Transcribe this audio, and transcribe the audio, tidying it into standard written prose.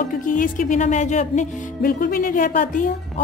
क्योंकि ये इसके बिना मैं जो अपने बिल्कुल भी नहीं रह पाती हूँ।